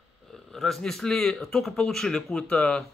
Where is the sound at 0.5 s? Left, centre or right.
Centre.